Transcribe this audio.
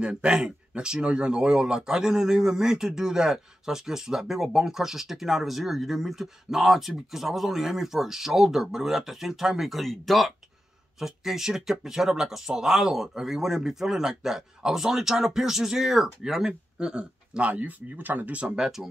Then bang, next thing you know, you're in the oil like, I didn't even mean to do that. So that big old bone crusher sticking out of his ear. You didn't mean to? No, it's because I was only aiming for his shoulder, but it was at the same time because he ducked. So he should have kept his head up like a soldado, or he wouldn't be feeling like that. I was only trying to pierce his ear. You know what I mean? Mm-mm. Nah, you were trying to do something bad to him.